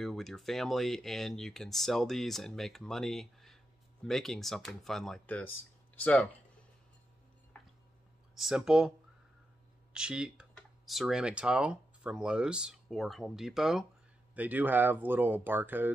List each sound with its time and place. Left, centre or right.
0.0 s speech: centre
7.5 s squish: centre
8.4 s speech: centre
9.9 s speech: centre